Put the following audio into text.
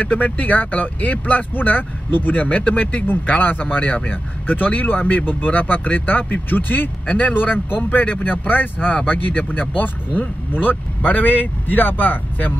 Matematik ah, kalau A+ pun ah, lu punya matematik pun kalah sama dia punya. Kecuali lu ambil beberapa kereta pi cuci and then lu orang compare dia punya price, ha, bagi dia punya boss mulut. By the way, tidak apa. Saya.